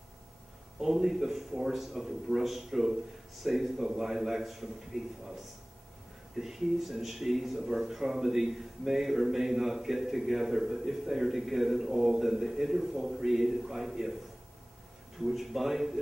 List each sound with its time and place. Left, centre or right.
0.7 s speech: centre
15.1 s speech: centre